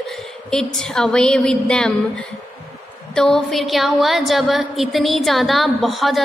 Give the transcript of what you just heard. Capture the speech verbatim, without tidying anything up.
It away with them. तो फिर क्या हुआ, जब इतनी ज़्यादा, बहुत।